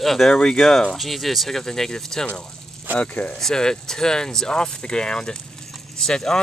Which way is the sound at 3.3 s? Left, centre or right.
Centre.